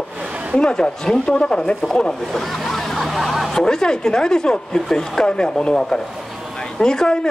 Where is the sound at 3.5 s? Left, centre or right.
Centre.